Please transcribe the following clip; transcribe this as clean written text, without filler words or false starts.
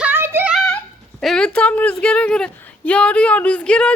Evet, tam rüzgara göre. Ya Rüya, rüzgarı.